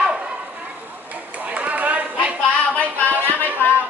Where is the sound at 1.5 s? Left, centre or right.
Right.